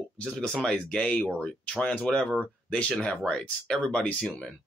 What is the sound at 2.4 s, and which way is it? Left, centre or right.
Speech, left.